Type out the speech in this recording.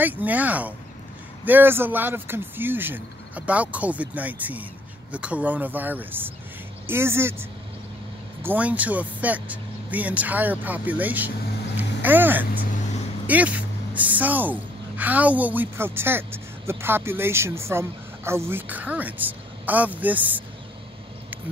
Right now, there is a lot of confusion about COVID-19, the coronavirus. Is it going to affect the entire population? And if so, how will we protect the population from a recurrence of this